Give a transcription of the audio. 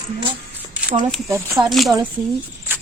துளசி, கருந்துளசி.